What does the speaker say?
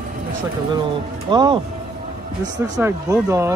Looks like a little, oh, this looks like Bulldog.